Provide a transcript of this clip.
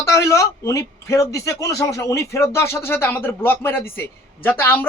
কথা হইলো উনি ফেরত দিছে, কোনো সমস্যা, উনি ফেরত দেওয়ার সাথে সাথে আমাদের ব্লক মেরা দিছে, যাতে আমরা।